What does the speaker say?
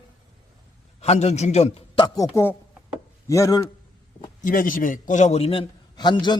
한전 중전 딱 꽂고 얘를 220에 꽂아버리면 한전.